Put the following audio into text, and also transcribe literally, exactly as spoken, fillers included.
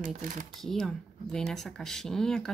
Canetas aqui, ó, vem nessa caixinha.